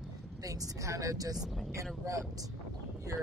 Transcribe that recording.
Things to kind of just interrupt your